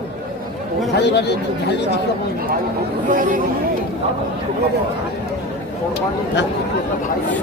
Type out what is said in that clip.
ঢালি বাড়ি ঢালি দিকে।